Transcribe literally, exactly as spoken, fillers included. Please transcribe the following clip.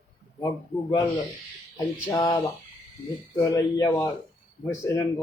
బగ్గుగొల్లలు, Panchala ముత్తులయ్యవారు, Muslim.